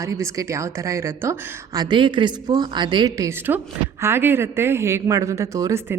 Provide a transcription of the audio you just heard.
Biscuit ಯಾವ ಥರ ಇರುತ್ತೋ ಅದೇ ಕ್ರಿಸ್ಪು, ಅದೇ ಟೇಸ್ಟು ಹಾಗೆ ಇರುತ್ತೆ. ಹೇಗೆ ಮಾಡೋದು ಅಂತ ತೋರಿಸ್ತೀನಿ.